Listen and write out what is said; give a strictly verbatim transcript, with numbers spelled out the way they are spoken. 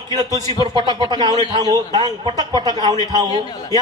किन तुलसीपुर पटक पटक आउने ठाउँ हो, दाङ पटक पटक आउने ठाउँ हो। यहाँ।